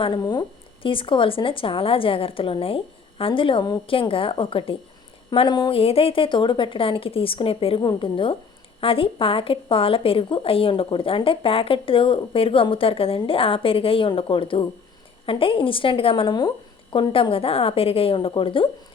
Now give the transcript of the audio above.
మనము తీసుకోవాల్సిన చాలా జాగ్రత్తలు ఉన్నాయి. అందులో ముఖ్యంగా ఒకటి, మనము ఏదైతే తోడు పెట్టడానికి తీసుకునే పెరుగు ఉంటుందో అది ప్యాకెట్ పాల పెరుగు అయ్యి ఉండకూడదు. అంటే ప్యాకెట్ పెరుగు అమ్ముతారు కదండి, ఆ పెరుగు అయ్యి ఉండకూడదు. అంటే ఇన్స్టెంట్గా మనము కొంటాం కదా, ఆ పెరుగు అయ్యి ఉండకూడదు.